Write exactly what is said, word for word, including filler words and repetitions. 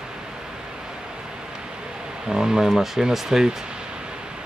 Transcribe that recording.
А вон моя машина стоит.